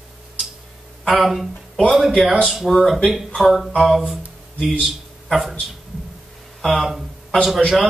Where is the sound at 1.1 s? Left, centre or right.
Centre.